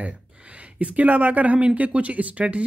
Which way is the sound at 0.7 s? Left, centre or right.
Right.